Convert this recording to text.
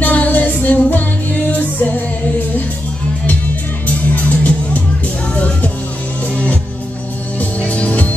Not listening when you say goodbye.